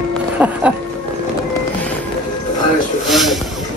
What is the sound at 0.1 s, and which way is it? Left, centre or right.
Music, centre.